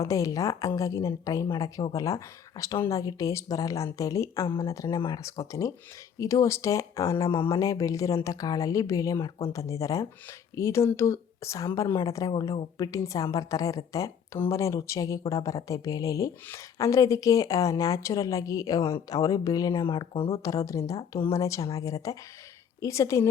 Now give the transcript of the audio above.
ಯಾವುದೇ ಇಲ್ಲ. ಹಂಗಾಗಿ ನಾನು ಟ್ರೈ ಮಾಡೋಕ್ಕೆ ಹೋಗಲ್ಲ, ಅಷ್ಟೊಂದಾಗಿ ಟೇಸ್ಟ್ ಬರಲ್ಲ ಅಂತೇಳಿ ಅಮ್ಮನ ಹತ್ರನೇ ಮಾಡಿಸ್ಕೊತೀನಿ. ಇದು ಅಷ್ಟೇ, ನಮ್ಮ ಅಮ್ಮನೇ ಬೆಳೆದಿರೋಂಥ ಕಾಳಲ್ಲಿ ಬೇಳೆ ಮಾಡ್ಕೊಂಡು ತಂದಿದ್ದಾರೆ. ಇದಂತೂ ಸಾಂಬಾರು ಮಾಡಿದ್ರೆ ಒಳ್ಳೆ ಉಪ್ಪಿಟ್ಟಿನ ಸಾಂಬಾರು ಥರ ಇರುತ್ತೆ, ತುಂಬಾ ರುಚಿಯಾಗಿ ಕೂಡ ಬರುತ್ತೆ ಬೇಳೆಲಿ. ಅಂದರೆ ಇದಕ್ಕೆ ನ್ಯಾಚುರಲ್ಲಾಗಿ ಅವರೇ ಬೇಳೆನ ಮಾಡಿಕೊಂಡು ತರೋದ್ರಿಂದ ತುಂಬಾ ಚೆನ್ನಾಗಿರುತ್ತೆ. ಈ ಸತಿ ಇನ್ನೂ.